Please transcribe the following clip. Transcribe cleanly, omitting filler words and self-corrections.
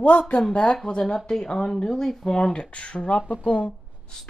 Welcome back with an update on newly formed tropical